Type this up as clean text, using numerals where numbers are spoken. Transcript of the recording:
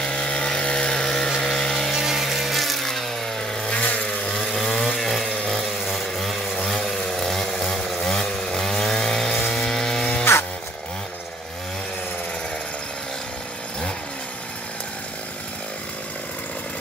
(no speech)